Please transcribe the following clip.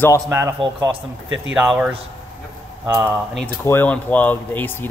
Exhaust manifold cost them $50. Yep. It needs a coil and plug. The AC